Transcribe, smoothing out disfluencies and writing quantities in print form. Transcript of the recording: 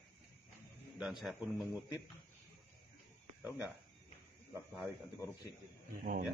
Dan saya pun mengutip, tahu nggak, waktu hari anti korupsi. Ya.